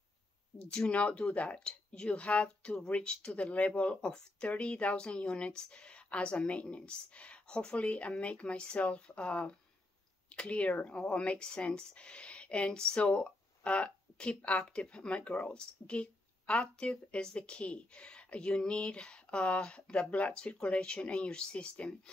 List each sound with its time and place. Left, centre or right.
0.6 s a woman's voice: centre